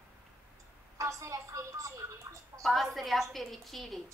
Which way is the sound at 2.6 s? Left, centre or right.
Centre.